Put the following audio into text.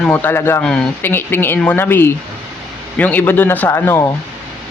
Mo talagang tingi-tingiin mo na, bi. Yung iba doon na sa ano,